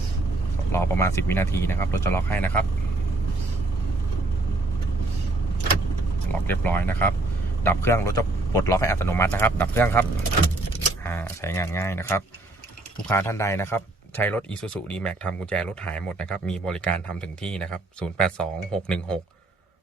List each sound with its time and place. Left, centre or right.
0.7 s speech: centre
6.5 s speech: centre